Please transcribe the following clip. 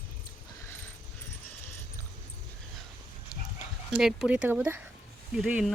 ಒಂದೆರಡು ಪೂರಿ ತಗೋಬೋದಾ? ಇರಿ ಇನ್ನು.